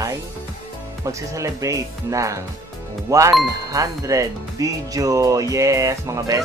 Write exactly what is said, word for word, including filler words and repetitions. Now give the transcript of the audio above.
Ay magse-celebrate ng one hundred video. Yes, mga best.